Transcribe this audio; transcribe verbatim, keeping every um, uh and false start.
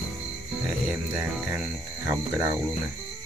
Hai em đang ăn hồng cái đầu luôn nè.